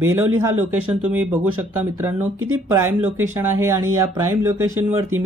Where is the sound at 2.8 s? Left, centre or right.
Centre.